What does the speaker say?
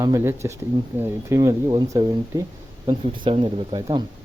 ಆಮೇಲೆ ಚೆಸ್ಟ್ ಫೀಮೇಲ್ಗೆ 170, 157 ಇರಬೇಕು, ಆಯಿತಾ?